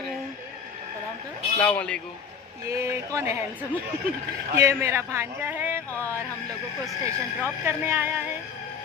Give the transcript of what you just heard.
अस्सलाम वालेकुम। ये कौन है हैंडसम? ये मेरा भांजा है और हम लोगों को स्टेशन ड्रॉप करने आया है।